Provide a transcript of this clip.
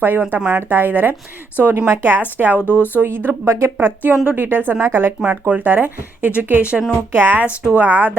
5 ಅಂತ ಮಾಡ್ತಾ ಇದ್ದಾರೆ. ಸೊ ನಿಮ್ಮ ಕ್ಯಾಸ್ಟ್ ಯಾವುದು, ಸೊ ಇದ್ರ ಬಗ್ಗೆ ಪ್ರತಿಯೊಂದು ಡೀಟೇಲ್ಸನ್ನು ಕಲೆಕ್ಟ್ ಮಾಡ್ಕೊಳ್ತಾರೆ. Education, caste, Aadhaar.